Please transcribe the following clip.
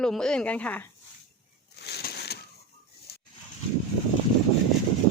หลุมอื่นกันค่ะ